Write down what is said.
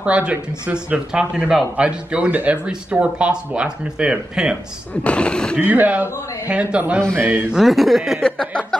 Project consisted of talking about, I just go into every store possible asking if they have pants. Do you have pantalones? And the answer